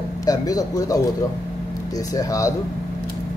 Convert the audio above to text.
É a mesma coisa da outra, ó. Esse é errado.